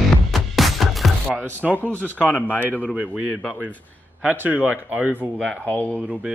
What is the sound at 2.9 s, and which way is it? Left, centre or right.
Speech, centre.